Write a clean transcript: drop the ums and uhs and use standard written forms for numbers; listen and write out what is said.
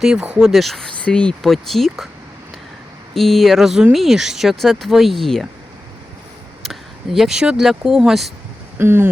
Ти входиш в свій потік і розумієш, що це твоє. Якщо для когось, ну,